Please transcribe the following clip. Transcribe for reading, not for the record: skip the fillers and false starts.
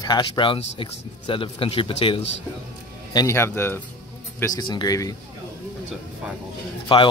Hash browns instead of country potatoes. And you have the biscuits and gravy. It's a 5 all day. 5.